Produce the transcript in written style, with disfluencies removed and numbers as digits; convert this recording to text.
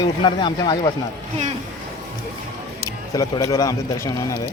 उठणार नाही, आमच्या मागे बसणार. चला, थोड्याच वेळात आमचं दर्शन होणार आहे.